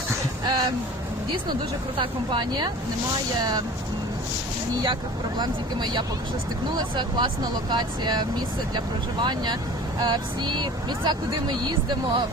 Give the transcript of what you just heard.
Дійсно дуже крута компанія, немає ніяких проблем, з якими я поки що стикнулася. Класна локація, місце для проживання. Всі місця, куди ми їздимо,